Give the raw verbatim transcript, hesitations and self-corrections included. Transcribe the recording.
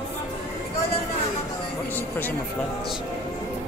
Ikaw lang nakakapag- What's the Prism Reflects?